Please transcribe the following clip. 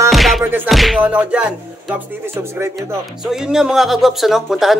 Mga kadabarkas natin nanonood dyan, Gwaps TV, subscribe nyo to. So yun nga mga kagwaps, ano, puntahan